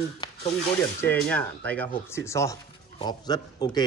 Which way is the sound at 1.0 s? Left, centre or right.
Centre.